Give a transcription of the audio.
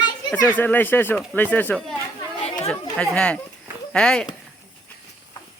এসো এসো, লাইসো এসো, লাইসো এসো। আচ্ছা, হ্যাঁ, এই।